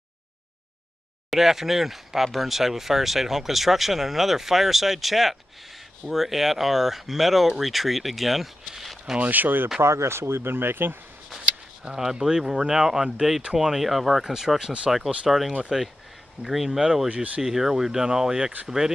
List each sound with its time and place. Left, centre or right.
1.3 s speech: centre
9.2 s speech: right
9.8 s speech: right
11.9 s speech: centre
17.1 s speech: right
17.4 s speech: centre